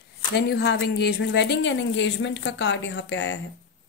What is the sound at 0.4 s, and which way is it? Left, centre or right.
A woman's voice, left.